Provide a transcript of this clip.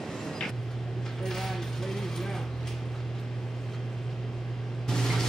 Lay these down.